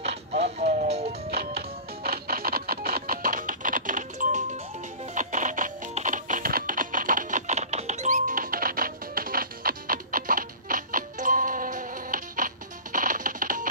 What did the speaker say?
Uh-oh.